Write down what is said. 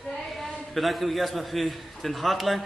Ich bedanke mich erstmal für den Hardline.